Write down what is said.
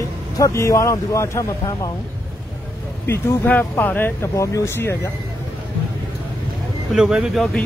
ထွက်ပြေးသွားတော့သူတို့ကထပ်မဖမ်းပါဘူး။ပြည်သူဖက်ပါတဲ့သဘောမျိုးရှိရဗျ။ဘယ်လိုပဲပြောပြော။